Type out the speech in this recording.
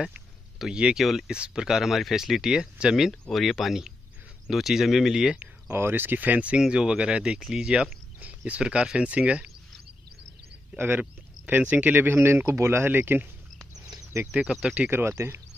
तो ये केवल इस प्रकार हमारी फैसिलिटी है, ज़मीन और ये पानी, दो चीज़ हमें मिली है। और इसकी फेंसिंग जो वगैरह है देख लीजिए आप, इस प्रकार फेंसिंग है। अगर फेंसिंग के लिए भी हमने इनको बोला है, लेकिन देखते हैं कब तक ठीक करवाते हैं।